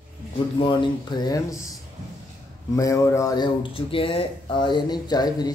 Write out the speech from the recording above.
Good morning friends, मैं और आर्या उठ चुके हैं। आर्या ने चाय पी।